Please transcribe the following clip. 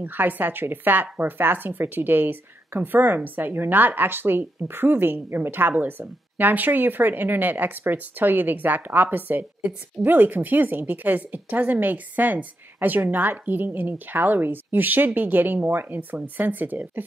High saturated fat or fasting for 2 days confirms that you're not actually improving your metabolism. Now, I'm sure you've heard internet experts tell you the exact opposite. It's really confusing because it doesn't make sense as you're not eating any calories. You should be getting more insulin sensitive. The